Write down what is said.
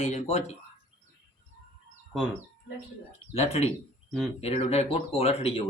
કોચી. કોણ? લઠડી. એટલે ડાયરેક્ટ કોટકો લઠડી જેવું.